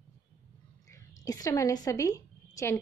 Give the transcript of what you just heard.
इस तरह मैंने सभी चैन।